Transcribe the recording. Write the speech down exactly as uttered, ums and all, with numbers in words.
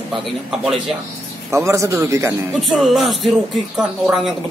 Sebagainya, kepolisian. Bapak merasa dirugikan ya? Oh, jelas dirugikan orang yang.